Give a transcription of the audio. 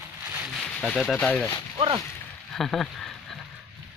Từ từ từ từ.